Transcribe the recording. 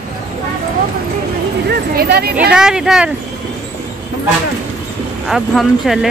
इधर इधर इधर। अब हम चले।